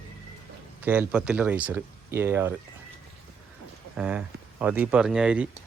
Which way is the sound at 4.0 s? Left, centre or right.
Centre.